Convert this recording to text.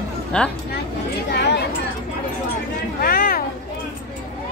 Hah?